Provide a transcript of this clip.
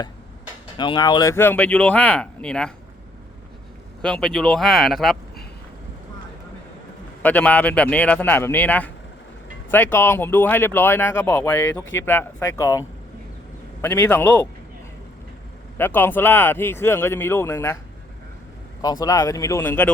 เงาเงาๆเลยเครื่องเป็นยูโร5นี่นะ เครื่องเป็นยูโร5นะครับ ก็จะมาเป็นแบบนี้ลักษณะแบบนี้นะ ไส้กรองผมดูให้เรียบร้อยนะ ก็บอกไว้ทุกคลิปแล้วไส้กรอง มันจะมีสองลูก แล้วกรองโซล่าที่เครื่องก็จะมีลูกหนึ่งนะ กรองโซล่าก็จะมีลูกหนึ่งก็ดู